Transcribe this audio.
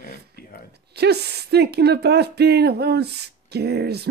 Behind. Just thinking about being alone scares